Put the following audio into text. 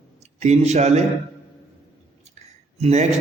3 সালে। নেক্সট।